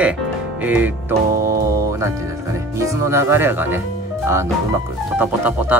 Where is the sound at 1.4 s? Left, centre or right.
Right.